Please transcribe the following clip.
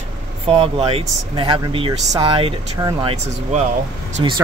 Fog lights, and they happen to be your side turn lights as well. So when you start